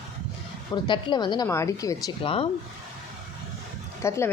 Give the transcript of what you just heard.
ஒரு தட்டில் வந்து நம்ம அடுக்கி வச்சுக்கலாம். தட்டில்.